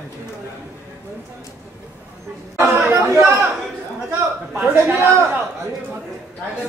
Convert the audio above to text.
छोटे मियां।